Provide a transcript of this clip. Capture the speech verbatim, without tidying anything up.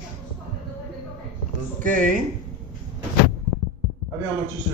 Ok, abbiamo acceso.